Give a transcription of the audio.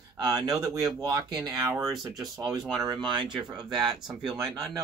Know that we have walk-in hours. I just always want to remind you of that. Some people might not know.